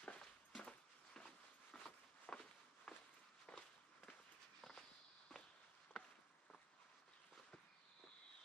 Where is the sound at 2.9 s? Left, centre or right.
Centre.